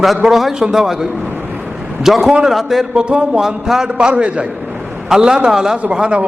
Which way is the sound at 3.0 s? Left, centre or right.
Centre.